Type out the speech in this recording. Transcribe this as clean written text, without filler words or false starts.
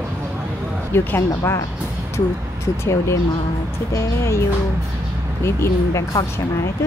You can แบบว่า to tell them today you live in Bangkok ใช่ไหม.